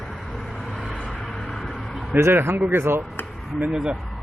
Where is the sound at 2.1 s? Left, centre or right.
Right.